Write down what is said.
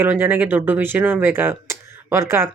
ಕೆಲವೊಂದು ಜನಕ್ಕೆ ದೊಡ್ಡ ಮಿಷಿನು ಬೇಕಾ ವರ್ಕ್.